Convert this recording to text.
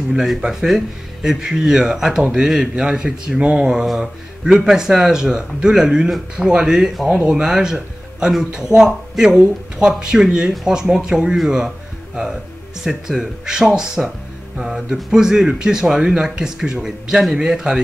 Vous ne l'avez pas fait. Et puis attendez, eh bien effectivement le passage de la Lune pour aller rendre hommage à nos trois héros, trois pionniers, franchement, qui ont eu cette chance de poser le pied sur la Lune. Hein. Qu'est-ce que j'aurais bien aimé être avec.